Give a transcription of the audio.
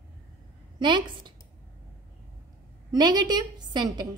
Next, negative sentence.